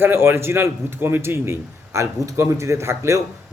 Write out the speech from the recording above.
এখানে original booth কমিটিই নেই, আর booth কমিটিতে থাকলেও।